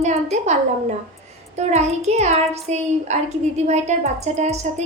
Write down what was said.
আনতে পারলাম না। তো রাহিকে আর সেই আর কি দিদিভাইটার বাচ্চাটার সাথে।